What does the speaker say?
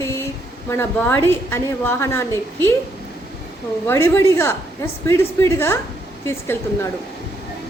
మన బాడీ అనే వాహనాన్ని ఎక్కి వడివడిగా, స్పీడ్ స్పీడ్గా తీసుకెళ్తున్నాడు.